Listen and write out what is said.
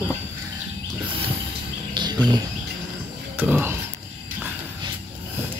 Tuh.